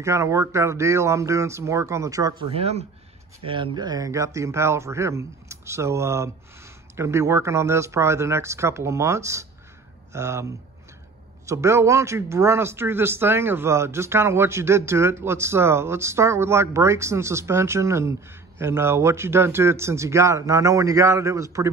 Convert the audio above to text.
Kind of worked out a deal. I'm doing some work on the truck for him and got the Impala for him. So gonna be working on this probably the next couple of months. So Bill, why don't you run us through this thing of just kind of what you did to it. Let's start with like brakes and suspension and what you done to it since you got it. Now I know when you got it, it was pretty